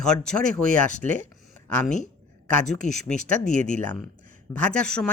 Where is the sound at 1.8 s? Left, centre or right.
Left.